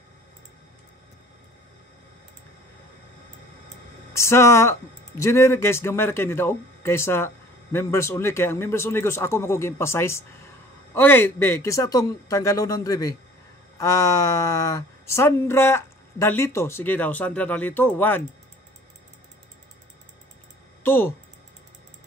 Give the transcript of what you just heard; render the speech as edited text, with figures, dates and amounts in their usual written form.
Sa generic guys, gamay ra kay ni daog kaysa members only, kay ang members only guys ako mo emphasize. Okay, be, kisa tong tanggalonon re be. Sandra Dalito, sige daw, Sandra Dalito, 1 2.